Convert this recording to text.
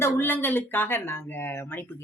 உள்ளங்களுக்காக நாங்க மன்னிப்பு.